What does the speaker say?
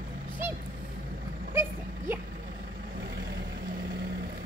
Sheep. Piston, yeah.